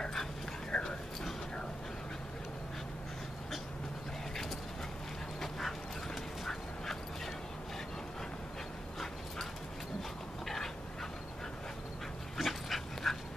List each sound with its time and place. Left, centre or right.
0.0 s dog: centre
0.7 s dog: left
5.4 s duck: centre
12.4 s dog: centre